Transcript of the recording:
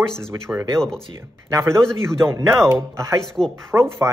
Courses which were available to you. Now, for those of you who don't know, a high school profile